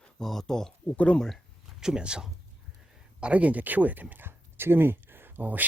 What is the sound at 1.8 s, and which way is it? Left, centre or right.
Speech, centre.